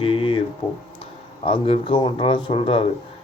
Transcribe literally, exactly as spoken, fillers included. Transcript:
இருப்போம். அங்கே இருக்கவங்கட்டலாம் சொல்கிறாரு.